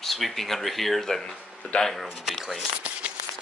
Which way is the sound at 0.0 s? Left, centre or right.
Centre.